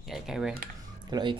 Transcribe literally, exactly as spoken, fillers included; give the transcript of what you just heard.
Ya kayak delok iki.